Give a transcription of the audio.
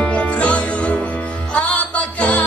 Открою, а пока.